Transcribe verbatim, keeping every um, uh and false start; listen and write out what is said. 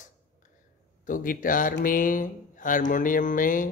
तो गिटार में, हारमोनियम में।